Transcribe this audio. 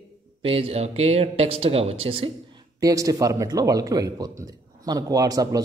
Page ఒకే టెక్స్ట్గా వచ్చేసి TXT ఫార్మేట్లో వాళ్ళకి వెళ్ళిపోతుంది. మనకు వాట్సాప్లో.